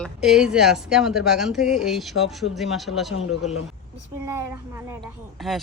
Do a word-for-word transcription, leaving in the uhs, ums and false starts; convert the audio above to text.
এই যে আজকে আমাদের বাগান থেকে এই সব সবজি মাশাআল্লাহ সংগ্রহ করলাম। বিসমিল্লাহির রহমানির রহিম। হ্যাঁ।